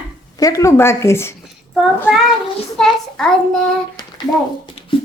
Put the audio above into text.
કેટલું બાકી છે? પપ્પા, રિસેસ અને દહીં.